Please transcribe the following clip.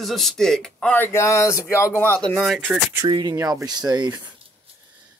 Of stick. All right, guys, if y'all go out tonight trick-or-treating, y'all be safe.